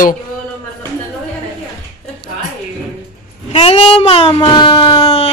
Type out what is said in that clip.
Hello, Mama.